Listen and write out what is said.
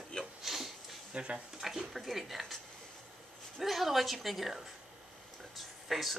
Yep. Your turn. I keep forgetting that. Who the hell do I keep thinking of? That's face.